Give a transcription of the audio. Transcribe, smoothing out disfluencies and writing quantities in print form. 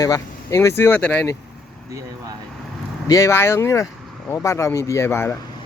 ปะเอ็งไปซื้อมาแต่ไหนนี่ DIY DIY ตรงนี้นะอ๋อบ้านเรามี DIY แล้ว